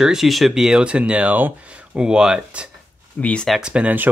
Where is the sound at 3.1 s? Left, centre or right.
Centre.